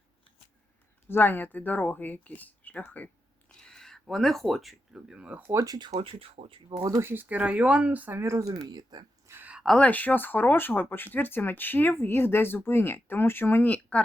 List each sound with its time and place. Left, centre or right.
1.0 s speech: left
3.6 s a sound: centre
4.1 s speech: centre
5.1 s speech: right
5.4 s speech: right
7.0 s speech: right
7.3 s speech: right
8.1 s speech: right
9.7 s speech: left
13.7 s speech: left